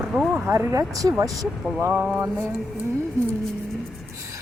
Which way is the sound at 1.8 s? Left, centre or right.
Right.